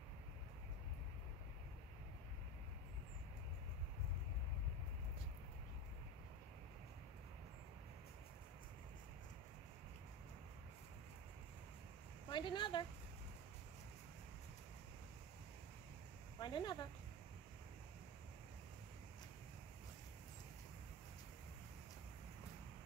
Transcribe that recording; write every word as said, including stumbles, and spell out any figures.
Find another. Find another.